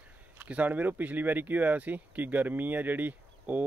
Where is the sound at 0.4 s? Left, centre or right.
Right.